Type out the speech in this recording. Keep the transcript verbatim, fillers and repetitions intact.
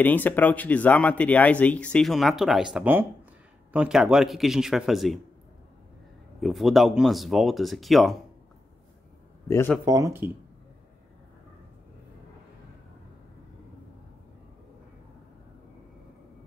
Para utilizar materiais aí que sejam naturais, tá bom? Então aqui agora, o que que a gente vai fazer? Eu vou dar algumas voltas aqui, ó, dessa forma aqui.